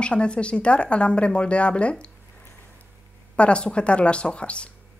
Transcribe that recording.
Vamos a necesitar alambre moldeable para sujetar las hojas.